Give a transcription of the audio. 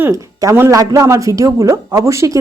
কেমন লাগলো আমার ভিডিওগুলো অবশ্যই।